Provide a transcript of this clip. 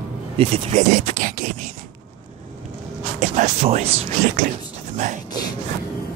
This is Red Leprechaun Gaming. And my voice really close to the mic.